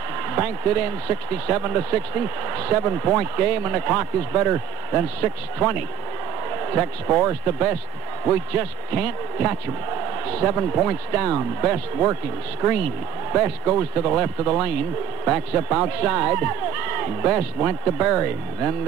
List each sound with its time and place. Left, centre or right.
0.3 s a man's voice: right
13.3 s speech: right